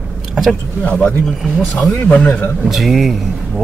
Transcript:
अच्छा, आबादी बिल्कुल वो सामने ही बन रहे हैं सर। जी।